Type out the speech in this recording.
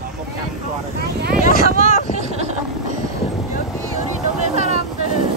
야, 뭐. 여기 우리 동네 사람들.